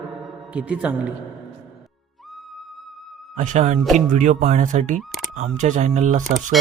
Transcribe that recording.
किती चांगली. अशा आणखीन व्हिडिओ पाहण्यासाठी आमच्या चॅनलला सबस्क्राईब.